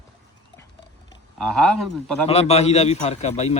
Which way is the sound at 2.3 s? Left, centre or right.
Centre.